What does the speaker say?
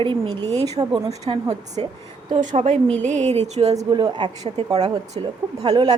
মিলিয়েই সব অনুষ্ঠান হচ্ছে, তো সবাই মিলে এই রিচুয়ালসগুলো একসাথে করা হচ্ছিল, খুব ভালো।